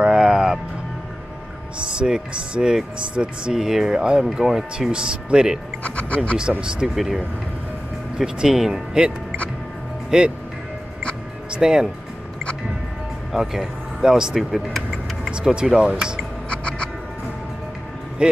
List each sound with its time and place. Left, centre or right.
0.0 s music: centre
2.0 s speech: centre
5.9 s speech: left
7.0 s speech: centre
10.1 s speech: centre
11.5 s speech: centre
13.3 s speech: centre
16.4 s a sound: left
18.2 s speech: centre